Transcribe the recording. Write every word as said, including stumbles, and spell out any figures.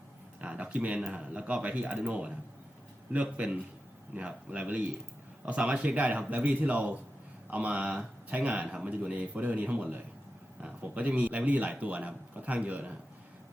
อ่า document นะฮะแล้วก็ไปที่ Arduino นะครับ เลือกเป็นนะครับ library เราสามารถเช็คได้นะครับ library ที่เราเอามาใช้งานครับ มันจะอยู่ในโฟลเดอร์นี้ทั้งหมดเลย อ่าผมก็จะมี library หลายตัวนะครับค่อนข้างเยอะนะฮะ